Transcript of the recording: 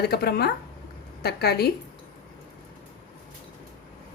அதுக்கப்புறமா தக்காளி.